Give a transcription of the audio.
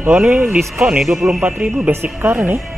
Oh, ini diskon nih 24.000 basic car nih.